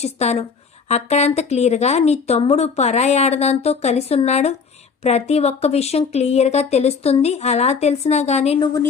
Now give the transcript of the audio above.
ఇస్తాను. అక్కడంత క్లియర్గా నీ తమ్ముడు పరాయి ఆడదాంతో కలిసి ఉన్నాడు. ప్రతి ఒక్క విషయం క్లియర్గా తెలుస్తుంది. అలా తెలిసినా కానీ నువ్వు నీ